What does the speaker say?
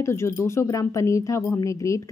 तो जो 200 ग्राम पनीर था वो हमने ग्रेट।